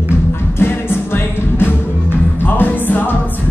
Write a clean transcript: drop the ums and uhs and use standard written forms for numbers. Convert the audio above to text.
I can't explain all these thoughts.